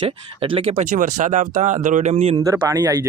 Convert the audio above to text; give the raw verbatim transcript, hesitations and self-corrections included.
છે, એટલે કે પછી વરસાદ આવતા ધરોઈ ડેમની અંદર પાણી આવી જાય.